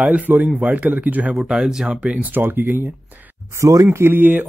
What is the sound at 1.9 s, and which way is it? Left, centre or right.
Speech, right.